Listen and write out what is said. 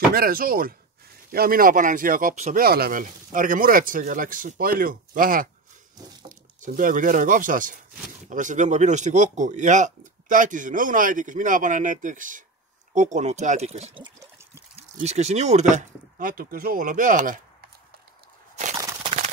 Meresool ja mina panen siia kapsa peale veel. Ärge muretsege, läks palju, vähe. See on peaaegu terve kapsas, aga see tõmbab ilusti kokku ja tähtis on õunaäädikas, mina panen näiteks kokonut äädikas. Viskasin juurde natuke soola peale.